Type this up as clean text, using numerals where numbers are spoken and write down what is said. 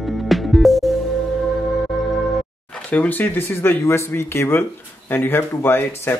So you will see this is the USB cable and you have to buy it separately.